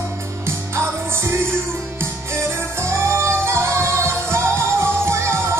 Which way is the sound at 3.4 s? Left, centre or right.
Right.